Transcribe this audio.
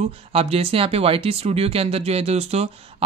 आप जैसे यहाँ पे YT studio के अंदर जो है दोस्तों।